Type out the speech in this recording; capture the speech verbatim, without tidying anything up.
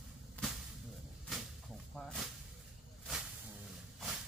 Rửa này không phát. Ôi.